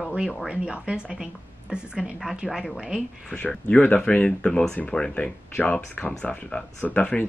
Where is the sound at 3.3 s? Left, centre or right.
Left.